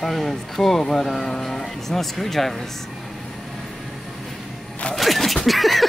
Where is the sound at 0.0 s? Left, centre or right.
Centre.